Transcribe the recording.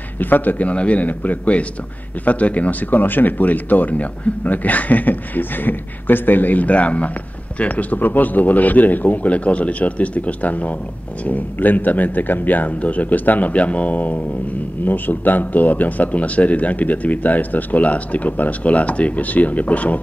Il fatto è che non avviene neppure questo, il fatto è che non si conosce neppure il tornio, non è che Sì. Questo è il dramma. Cioè, a questo proposito volevo dire che comunque le cose al liceo artistico stanno lentamente cambiando, cioè quest'anno abbiamo non soltanto abbiamo fatto una serie anche di attività extrascolastiche o parascolastiche che siano, che poi sono